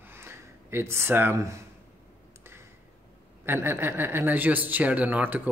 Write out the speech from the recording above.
It's and I just shared an article.